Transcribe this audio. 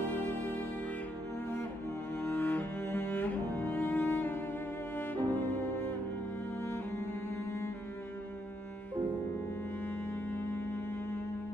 (no speech)